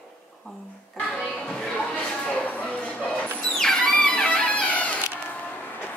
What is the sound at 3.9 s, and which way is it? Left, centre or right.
Speech, centre.